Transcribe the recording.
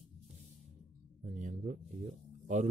अनि हाम्रो यो अरू।